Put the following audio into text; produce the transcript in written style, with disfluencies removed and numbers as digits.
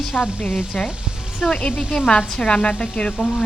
স্বাদ বেড়ে যায়। সো এদিকে মাছ রান্নাটা কীরকম।